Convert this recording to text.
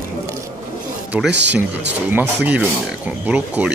ドレッシングがちょっとうますぎるんで、このブロッコリ。